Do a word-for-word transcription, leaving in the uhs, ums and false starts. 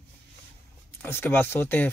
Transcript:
उसके बाद सोते हैं।